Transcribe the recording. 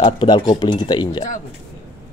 Saat pedal kopling kita injak.